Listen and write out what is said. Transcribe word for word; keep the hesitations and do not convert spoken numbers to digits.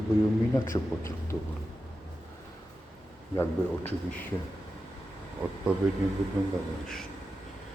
By ją inaczej potraktowali. Jakby oczywiście odpowiednio wyglądała jeszcze.